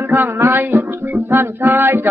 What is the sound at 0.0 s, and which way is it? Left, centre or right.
A man's voice, right.